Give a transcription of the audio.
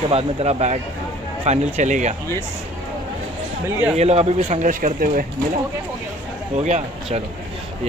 के बाद में तेरा बैग फाइनल चले गया। यस, मिल गया। ये लोग अभी भी संघर्ष करते हुए। मिला? हो गया, चलो।